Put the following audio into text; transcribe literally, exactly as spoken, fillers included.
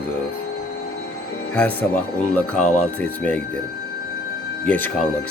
Her sabah onunla kahvaltı etmeye giderim. Geç kalmak.